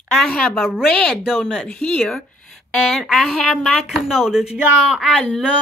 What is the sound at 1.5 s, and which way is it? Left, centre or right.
Speech, centre.